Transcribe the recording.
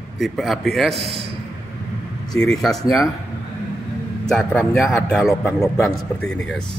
Tipe ABS, ciri khasnya cakramnya ada lubang-lubang seperti ini guys.